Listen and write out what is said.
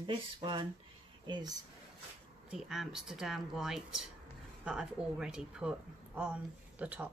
This one is the Amsterdam white that I've already put on the top.